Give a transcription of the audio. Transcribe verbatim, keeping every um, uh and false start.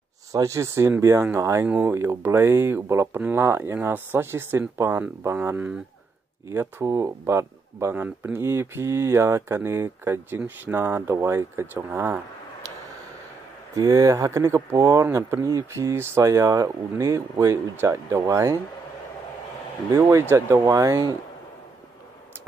Sashi sin biang aingu yo blai ubala penla yang sashi sin pan bangan yathu bat bangan pen i phi ya kane ka jingshna dawai ka jongha. Tie hakani ka por ngan pen i phi saya une we ujai dawai le we jai dawai.